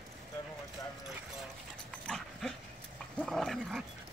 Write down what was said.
So everyone was driving really slow.